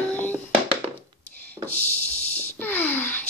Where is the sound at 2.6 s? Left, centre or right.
Centre.